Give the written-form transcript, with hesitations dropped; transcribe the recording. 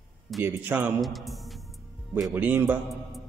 Bye bikyamu, bwe bulimba.